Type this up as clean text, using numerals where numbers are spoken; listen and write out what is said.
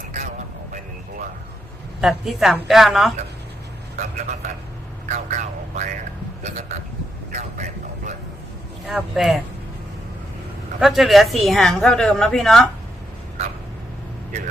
9ครับออกไปหนึ่งตัว ตัดที่39เนาะ ครับแล้วก็ตัด99ออกไปฮะแล้วก็ตัด98ออกด้วย 98ก็จะเหลือสี่หางเท่าเดิมเนาะพี่เนาะ ครับ ที่เหลือ